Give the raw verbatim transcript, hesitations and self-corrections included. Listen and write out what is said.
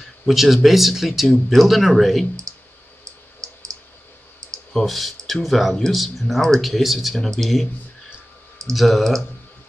which is basically to build an array of two values. In our case, it's gonna be the